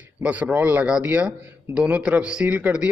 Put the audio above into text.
बस रोल लगा दिया, दोनों तरफ सील कर दिया।